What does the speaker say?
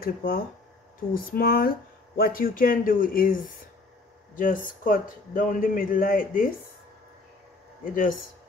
Clipper too small, what you can do is just cut down the middle like this. You just